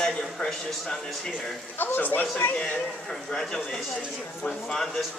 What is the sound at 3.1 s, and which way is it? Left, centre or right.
Speech, centre.